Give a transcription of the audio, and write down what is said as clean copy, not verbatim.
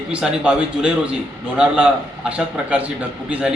21 आणि 22 जुलै रोजी लोणारला अशाच प्रकारची ढगफुटी झाली.